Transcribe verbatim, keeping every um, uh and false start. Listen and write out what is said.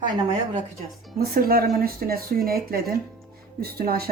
Kaynamaya bırakacağız. Mısırlarımın üstüne suyunu ekledim. Üstünü aşağı.